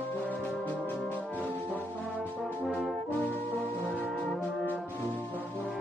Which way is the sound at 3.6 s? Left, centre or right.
Left.